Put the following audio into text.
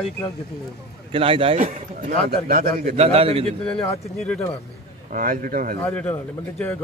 11 घेतले. केन्ना आयज आयज 10 तारखेक. 10 तारखेक घेतले आनी आज तेंची रिटर्न आहली. आज रिटर्न. आज रिटर्न आहले म्हणजे तेंचे.